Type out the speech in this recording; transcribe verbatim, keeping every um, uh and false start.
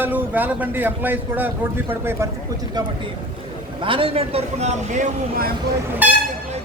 వేల మంది ఎంప్లాయీస్ కూడా రోడ్డు మీద పడిపోయే పరిస్థితికి వచ్చింది. కాబట్టి మేనేజ్మెంట్ తరఫున మేము మా ఎంప్లాయీస్.